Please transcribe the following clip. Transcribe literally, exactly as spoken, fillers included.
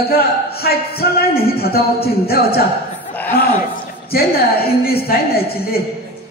个还出来呢，他都听到这，啊，真的 English 来呢，这里。